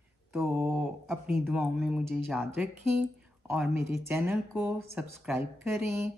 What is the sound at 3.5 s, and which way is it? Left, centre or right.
Speech, centre.